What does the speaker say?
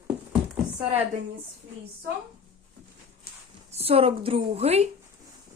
Всередині з флісом. 42-й.